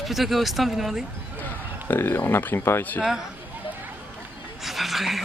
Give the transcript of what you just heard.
Plutôt qu'au stand, vous demander. On n'imprime pas ici. Ah. C'est pas vrai.